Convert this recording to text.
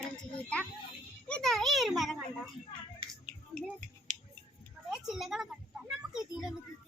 ഇതാ ഈ ഒരു മരം കണ്ടോ? ഇത് കുറേ ചില്ലകളൊക്കെ ഉണ്ട്. നമുക്ക് ഇതിലൊന്ന്.